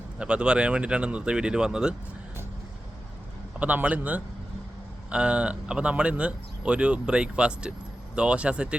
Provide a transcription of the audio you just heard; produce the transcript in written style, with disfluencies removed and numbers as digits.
അപ്പോൾ അത് പറയാൻ വേണ്ടിയിട്ടാണ് ഇന്നത്തെ വീഡിയോയിൽ വന്നത്. അപ്പോൾ നമ്മളിന്ന് ഒരു ബ്രേക്ക്ഫാസ്റ്റ് ദോശ സെറ്റ്.